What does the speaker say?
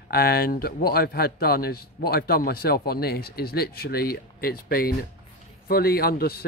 And what I've had done is, what I've done myself on this is literally it's been fully